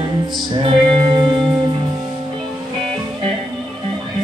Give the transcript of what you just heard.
Side.